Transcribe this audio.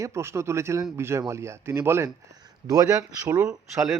প্রশ্ন তুলেছিলেন বিজয় মালিয়া। তিনি বলেন, 2016 সালের